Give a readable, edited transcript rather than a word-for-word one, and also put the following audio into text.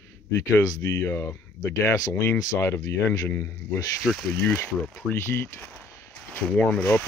because the gasoline side of the engine was strictly used for a preheat to warm it up.